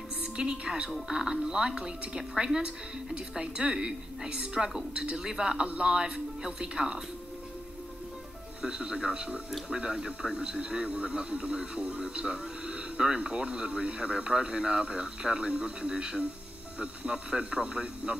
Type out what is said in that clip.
Skinny cattle are unlikely to get pregnant, and if they do, they struggle to deliver a live, healthy calf. This is the guts of it. If we don't get pregnancies here, we've got nothing to move forward with. So very important that we have our protein up, our cattle in good condition. If it's not fed properly, not